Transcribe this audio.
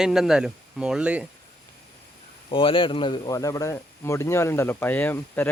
ഉണ്ടെന്തായാലും മുകളിൽ ഓല ഇടണത്, ഓല ഇവിടെ മുടിഞ്ഞ ഓല ഉണ്ടല്ലോ, പഴയ പെര.